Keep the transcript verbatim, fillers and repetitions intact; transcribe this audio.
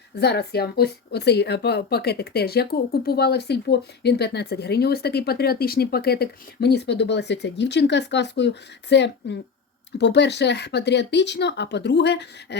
Зараз я вам ось оцей е, па- пакетик теж я ку- купувала в Сільпо. Він п'ятнадцять гривень, ось такий патріотичний пакетик. Мені сподобалася ця дівчинка з казкою. Це, м, по-перше, патріотично, а по-друге, е,